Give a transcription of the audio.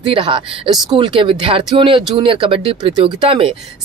रहा। स्कूल के विद्यार्थियों ने जूनियर कबड्डी प्रतियोगिता में।